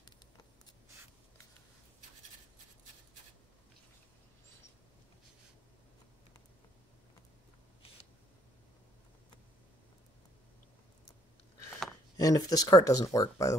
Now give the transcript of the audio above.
And if this cart doesn't work, by the